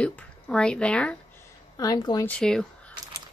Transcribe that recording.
Right there. I'm going to